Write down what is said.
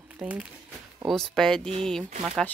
Tem os pés de macaxeira.